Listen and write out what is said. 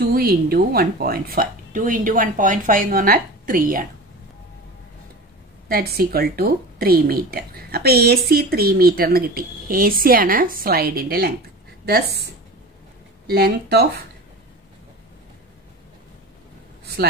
2 into 1.5. 2 into 1.5 എന്ന് പറഞ്ഞാൽ 3 ആണ്. That's equal to 3 metre. അപ്പോൾ AC 3 metre എന്ന് കിട്ടി. AC ആണ് സ്ലൈഡിന്റെ length. Thus length of slide.